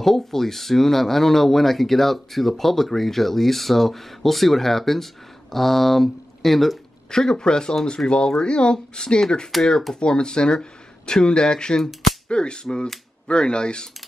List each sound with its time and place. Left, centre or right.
0.0 s speech: centre
7.1 s speech: centre
9.5 s speech: centre
9.9 s speech: left
11.8 s speech: centre
12.3 s speech: left